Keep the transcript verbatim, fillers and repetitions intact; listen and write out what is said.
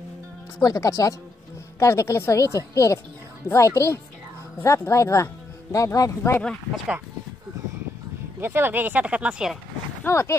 Сколько качать? Каждое колесо, видите, перед два и три, зад два и два. Да, два, два и два очка. две целых две десятых атмосферы. Ну вот, перед.